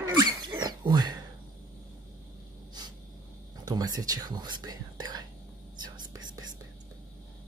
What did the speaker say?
Ой. Томас, я чихнув, спи, отдыхай. Все, спи, спи, спи.